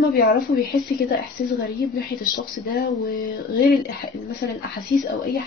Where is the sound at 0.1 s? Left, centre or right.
Left.